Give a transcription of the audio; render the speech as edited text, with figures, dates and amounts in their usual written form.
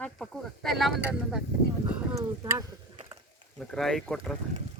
ಹಾಕ್ ಪಕ್ಕು ಹಾಕ್ತಾ ಇಲ್ಲ, ಒಂದೊಂದು ಹಾಕ್ತೀನಿ ಒಂದು. ಅದಕ್ಕೆ ರಾಯಿ ಕೊಟ್ರ.